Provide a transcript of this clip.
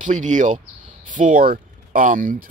Plea deal for